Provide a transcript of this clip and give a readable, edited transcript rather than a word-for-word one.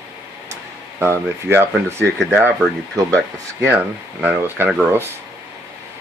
If you happen to see a cadaver and you peel back the skin, and I know it's kind of gross,